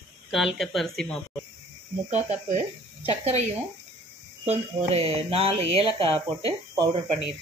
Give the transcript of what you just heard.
1/4 cup அரிசி மாவு, 3/4 cup சர்க்கரையும் ஒரு 4 ஏலக்காய் போட்டு பவுடர் பண்ணி.